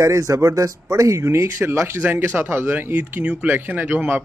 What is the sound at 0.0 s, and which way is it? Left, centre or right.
Speech, right.